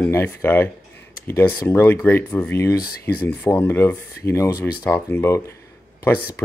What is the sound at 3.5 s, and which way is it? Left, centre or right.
Speech, left.